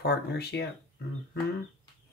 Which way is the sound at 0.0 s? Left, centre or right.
Left.